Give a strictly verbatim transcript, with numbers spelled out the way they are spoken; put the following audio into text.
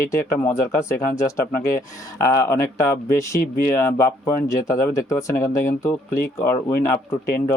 এটি একটা মজার কাজ। এখানে জাস্ট আপনাকে অনেকটা বেশি বাপ পয়েন্ট জেতা যাবে। দেখতে পাচ্ছেন, এখান থেকে কিন্তু click or win up to ten.